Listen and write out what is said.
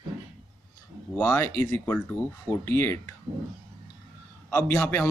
Y is equal to 48। अब यहाँ पे हम